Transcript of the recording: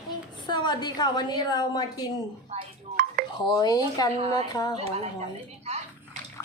สวัสดีค่ะ วันนี้เรามากิน หอยกันนะคะ หอยหอย